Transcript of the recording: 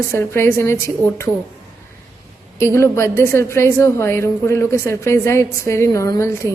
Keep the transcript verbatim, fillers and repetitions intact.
Surprise এনেছি, ওঠো। এগুলো বার্থডে সারপ্রাইজও হয়, এরকম করে লোকে সারপ্রাইজ দেয়, it's very normal thing.